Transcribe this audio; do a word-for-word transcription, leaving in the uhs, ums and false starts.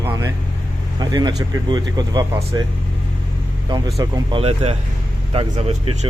Na tej naczepie były tylko dwa pasy. Tą wysoką paletę tak zabezpieczyłem.